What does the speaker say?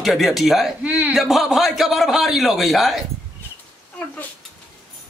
के बेटी है जे भाई के बड़ भारी लगै है।